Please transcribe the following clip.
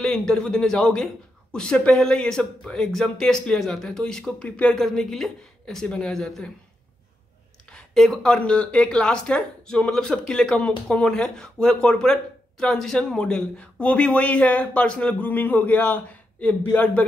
Interview देने जाओगे उससे पहले ये सब एग्जाम टेस्ट लिया जाता है, तो इसको प्रिपेयर करने के लिए ऐसे बनाया जाता है। एक और एक लास्ट है जो मतलब सबके लिए कॉमन है, वो है corporate transition model. वो भी वही है, पर्सनल ग्रूमिंग हो गया, ये बियर्ड।